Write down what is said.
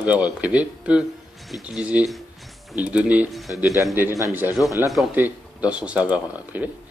Serveur privé peut utiliser les données des dernières mises à jour, l'implanter dans son serveur privé.